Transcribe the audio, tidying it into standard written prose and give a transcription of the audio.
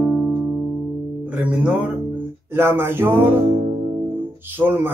Re menor, La mayor, Sol mayor.